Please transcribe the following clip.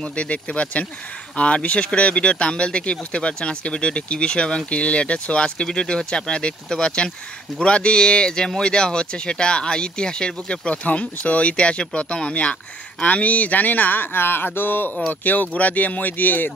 মধ্যে দেখতে পাচ্ছেন। আর বিশেষ করে ভিডিওর থাম্বনেল দেখেই বুঝতে পারছেন আজকে ভিডিওটি কী বিষয় এবং কী রিলেটেড। সো আজকে ভিডিওটি হচ্ছে আপনারা দেখতে তো পাচ্ছেন গুঁড়া দিয়ে যে মই দেওয়া হচ্ছে সেটা ইতিহাসের বুকে প্রথম। সো ইতিহাসে প্রথম, আমি জানি না আদৌ কেউ গুঁড়া দিয়ে মই দিয়ে।